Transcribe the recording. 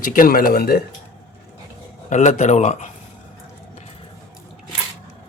Chicken மேலே வந்து நல்லா தடவலாம்.